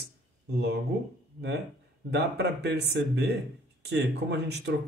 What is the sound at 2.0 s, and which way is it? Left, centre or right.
Speech, right.